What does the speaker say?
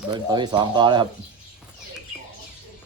เบิ่งตัวที่สองต่อเลยครับ